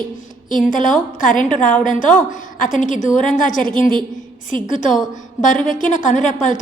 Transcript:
ఇంతలో కరెంటు రావడంతో అతనికి దూరంగా జరిగింది. సిగ్గుతో బరువెక్కిన కనురెప్పలతో.